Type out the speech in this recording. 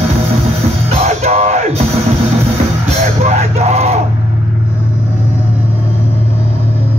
¡No estoy dispuesto!